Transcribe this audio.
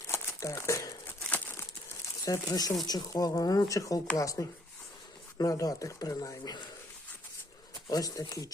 Так. Все, прийшов чехол. Ну, чехол класний. На дотик принаймні. Ось такий.